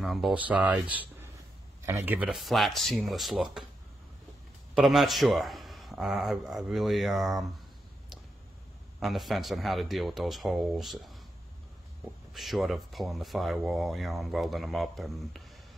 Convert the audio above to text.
On both sides, and I give it a flat, seamless look. But I'm not sure. I really on the fence on how to deal with those holes, short of pulling the firewall, you know, and welding them up and